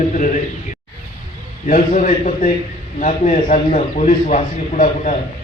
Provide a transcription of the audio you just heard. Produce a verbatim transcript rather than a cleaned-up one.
ಮಿತ್ರರೇ, ಎರಡು ಸಾವಿರ ಇಪ್ಪತ್ತೈದು ನಾಲ್ಕನೇ ಸಾಲಿನ ಪೊಲೀಸ್ ವಾರ್ಷಿಕ ಕ್ರೀಡಾಕೂಟ.